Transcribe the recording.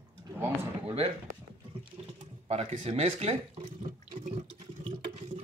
Lo vamos a revolver para que se mezcle.